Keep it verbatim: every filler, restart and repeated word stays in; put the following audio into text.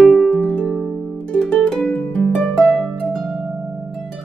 (no speech)